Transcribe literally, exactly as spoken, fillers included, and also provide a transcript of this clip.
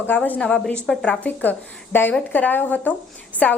અગાઉ જ નવા બ્રિજ પર ટ્રાફિક ડાયવર્ટ કરાયો હતો.